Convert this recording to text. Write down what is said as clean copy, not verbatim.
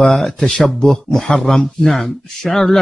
وتشبه محرم؟ نعم، الشعر.